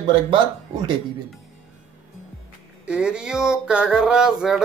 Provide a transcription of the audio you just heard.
একবার একবার উল্টে দিবেন। এরিও কাকারা।